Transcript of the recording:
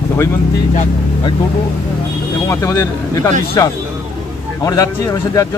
হৈমন্তী টুডু এবং আমাদের বিকাশ বিশ্বাস, আমরা যাচ্ছি নমিনেশন দেওয়ার জন্য।